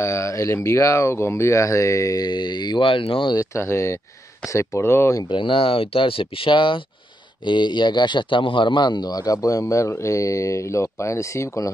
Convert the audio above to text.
El envigado con vigas de igual, ¿no? De estas de 6x2, impregnado y tal, cepilladas. Y acá ya estamos armando. Acá pueden ver los paneles SIP con los